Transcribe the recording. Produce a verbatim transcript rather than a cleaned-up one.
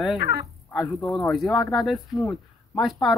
Né? Ajudou nós. Eu agradeço muito. Mas parou.